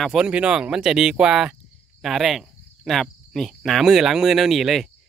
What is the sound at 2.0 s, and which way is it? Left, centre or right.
Cricket, centre.